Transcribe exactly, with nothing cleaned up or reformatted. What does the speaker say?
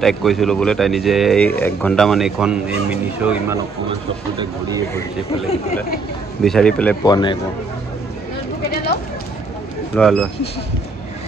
তাইক কৈছোঁ ল'বলৈ, তাই নিজে এই এক ঘণ্টামান এইখন এই মিনিছ' ইমান অকণমান শ্বপটোতে ঘূৰিয়ে ফুৰিছে ইফালে সিফালে, বিচাৰি পেলাই পোৱা নাই একো। লোৱা লোৱা।